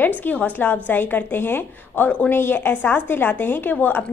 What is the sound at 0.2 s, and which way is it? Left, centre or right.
A woman's voice, left.